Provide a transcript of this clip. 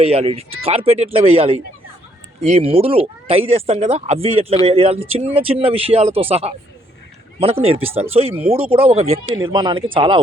వేయాలి, కార్పెట్ ఎట్లా వేయాలి, ఈ ముడులు టై చేస్తాం కదా అవి ఎట్లా వేయాలి, ఇలాంటి చిన్న చిన్న విషయాలతో సహా మనకు నేర్పిస్తారు. సో ఈ మూడు కూడా ఒక వ్యక్తి నిర్మాణానికి చాలా.